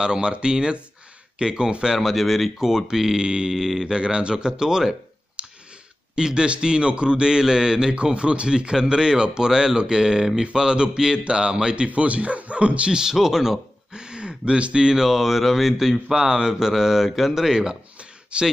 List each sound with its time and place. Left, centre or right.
0.0 s speech: right
2.0 s speech: centre; by 3.5 s right
3.5 s speech: centre
3.8 s speech: centre
6.1 s speech: centre
7.9 s speech: right
13.1 s speech: centre
15.0 s speech: centre; by 18.5 s right